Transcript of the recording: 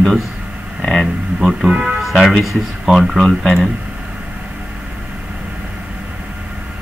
Windows and go to Services Control Panel.